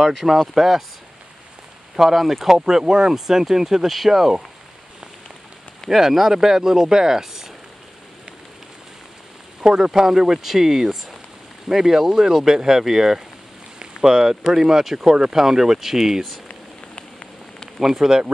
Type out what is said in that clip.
Largemouth bass caught on the Culprit worm sent into the show. Yeah, not a bad little bass. Quarter pounder with cheese. Maybe a little bit heavier, but pretty much a quarter pounder with cheese. One for that.